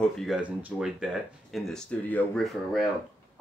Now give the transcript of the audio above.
Hope you guys enjoyed that in the studio, riffing around.